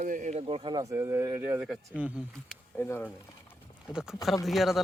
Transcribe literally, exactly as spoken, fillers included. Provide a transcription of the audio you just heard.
এটা গোলখানা আছে, এটা কাটছে। হুম হুম। এই ধরনের। এটা খুব খারাপ দেখি আর।